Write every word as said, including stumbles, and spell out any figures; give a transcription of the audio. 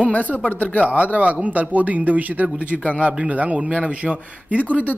மெர்சல் படத்திற்கு ஆதரவாகவும் தற்போது இந்த விஷயத்தில் குதிச்சிருக்காங்க அப்படின்றதாங்க உண்மையான விஷயம். இது குறித்து.